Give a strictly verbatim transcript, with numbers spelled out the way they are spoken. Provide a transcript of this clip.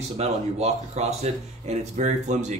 Of metal and you walk across it and it's very flimsy.